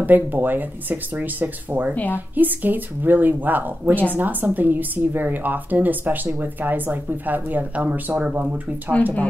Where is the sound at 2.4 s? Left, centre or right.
Right.